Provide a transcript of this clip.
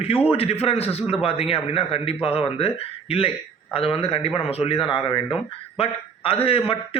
Huge differences வந்து பார்த்தீங்க அப்படின்னா கண்டிப்பாக வந்து இல்லை. அது வந்து கண்டிப்பாக நம்ம சொல்லி தான் ஆக வேண்டும். பட் அது மட்டும்.